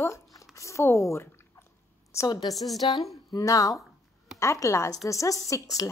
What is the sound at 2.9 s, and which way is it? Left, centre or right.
A woman's voice, left.